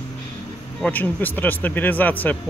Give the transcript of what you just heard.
Очень быстрая стабилизация.